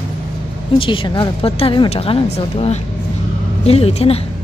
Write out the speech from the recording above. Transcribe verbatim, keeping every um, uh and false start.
Nhưng chỉ想到了不特别mà cho cái lần rồi đó ít lưỡi thế nào.